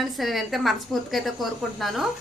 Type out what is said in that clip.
నేనైతే మనస్ఫూర్తిగా అయితే కోరుకుంటున్నాను.